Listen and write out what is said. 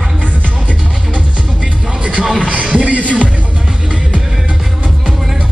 Baby, if you ready for things to get heavy, get on the floor and.